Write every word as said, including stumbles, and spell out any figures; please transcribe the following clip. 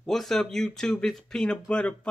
What's up, YouTube? It's Peanut Butter.